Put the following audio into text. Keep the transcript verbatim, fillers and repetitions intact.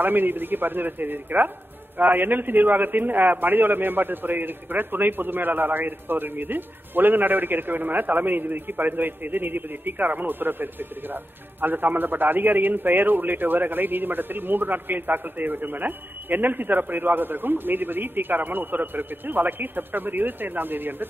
தலைமை நீதிபதிக்கு பரிந்துரை செய்திருக்கிறார். என்எல்சி நிர்வாகத்தின் மனிதவள மேம்பாட்டுத்துறை இருக்கிற துணை பொது மேலாளராக இருப்பவர்கள் மீது ஒழுங்கு நடவடிக்கை எடுக்க வேண்டும் என தலைமை நீதிபதிக்கு பரிந்துரை செய்து நீதிபதி டீக்காராமன் உத்தரவு பிறப்பித்திருக்கிறார். அந்த சம்பந்தப்பட்ட அதிகாரியின் பெயர் உள்ளிட்ட விவரங்களை நீதிமன்றத்தில் மூன்று நாட்களில் தாக்கல் செய்ய வேண்டும் என என்எல்சி தரப்பு நிர்வாகத்திற்கும் நீதிபதி டீக்காராமன் உத்தரவு பிறப்பித்து வழக்கை செப்டம்பர் இருபத்தி ஐந்தாம் தேதி அன்று.